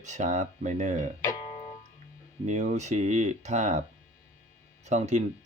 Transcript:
Sharp minor นิ้วชี้ทาบ ช่องที่